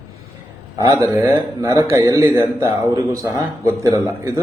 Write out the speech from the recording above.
ಆದರೆ ನರಕ ಎಲ್ಲಿದೆ ಅಂತ ಅವರಿಗೂ ಸಹ ಗೊತ್ತಿರಲ್ಲ. ಇದು.